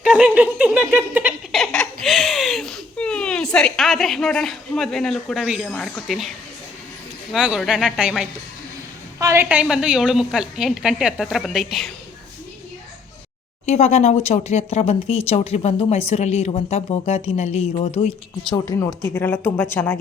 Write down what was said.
ಕಲ್ಲಂಗಡಿ ತಿನ್ನಕ್ಕಂತೆ. ಸರಿ, ಆದರೆ ನೋಡೋಣ, ಮದುವೆನಲ್ಲೂ ಕೂಡ ವೀಡಿಯೋ ಮಾಡ್ಕೋತೀನಿ. ಇವಾಗ ಹೊರಡೋಣ, ಟೈಮ್ ಆಯಿತು. ಅದೇ ಟೈಮ್ ಬಂದು 7:45, 8 ಗಂಟೆ ಹತ್ತತ್ರ ಬಂದೈತೆ. ಇವಾಗ ನಾವು ಚೌಟ್ರಿ ಹತ್ರ ಬಂದ್ವಿ. ಈ ಚೌಟ್ರಿ ಬಂದು ಮೈಸೂರಲ್ಲಿ ಇರುವಂಥ ಬೋಗಾದಿನಲ್ಲಿ ಇರೋದು. ಈ ಚೌಟ್ರಿ ನೋಡ್ತಿದ್ದೀರಲ್ಲ, ತುಂಬ ಚೆನ್ನಾಗಿ.